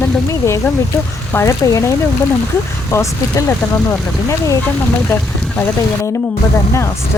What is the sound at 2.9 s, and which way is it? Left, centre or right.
Speech, left.